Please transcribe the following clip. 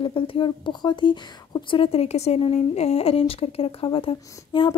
Available थी और बहुत ही खूबसूरत तरीके से इन्होंने अरेंज करके रखा हुआ था। यहाँ पर।